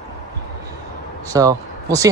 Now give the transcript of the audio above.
So we'll see.